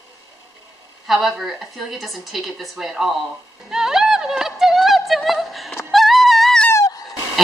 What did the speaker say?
However, Ophelia doesn't take it this way at all.